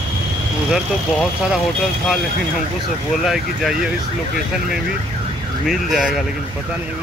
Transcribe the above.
उधर तो बहुत सारा होटल था, लेकिन हमको सब बोला है कि जाइए इस लोकेशन में भी मिल जाएगा, लेकिन पता नहीं।